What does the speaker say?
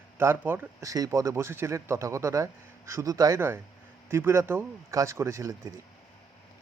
তারপর সেই পদে বসেছিলেন তথাগত রায়। শুধু তাই নয়, ত্রিপুরাতেও কাজ করেছিলেন তিনি।